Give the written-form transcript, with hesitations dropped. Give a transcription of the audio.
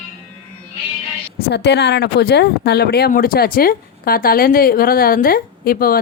சத்யநாராயண பூஜை நல்லபடியாக முடிச்சாச்சு. காத்தாலேருந்து விரதம் இருந்து இப்போ.